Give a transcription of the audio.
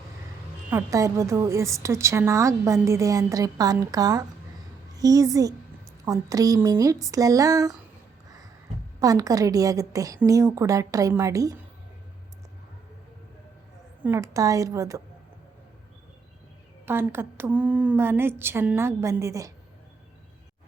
ನೋಡ್ತಾ ಇರ್ಬೋದು ಎಷ್ಟು ಚೆನ್ನಾಗಿ ಬಂದಿದೆ ಅಂದರೆ ಪಾನಕ. ಈಸಿ, ಒಂದು 3 ಮಿನಿಟ್ಸ್ಲೆಲ್ಲ ಪಾನಕ ರೆಡಿಯಾಗುತ್ತೆ. ನೀವು ಕೂಡ ಟ್ರೈ ಮಾಡಿ. ನೋಡ್ತಾ ಇರ್ಬೋದು, ಪಾನಕ ತುಂಬಾ ಚೆನ್ನಾಗಿ ಬಂದಿದೆ.